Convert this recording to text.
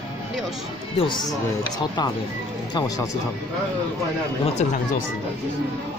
60。 60哎，超大的！你看我小指头，有没有正常寿司？